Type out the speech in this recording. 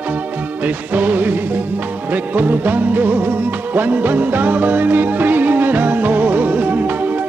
Te estoy recordando cuando andaba en mi primer amor.